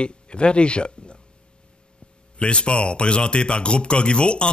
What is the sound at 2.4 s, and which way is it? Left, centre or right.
Speech, left.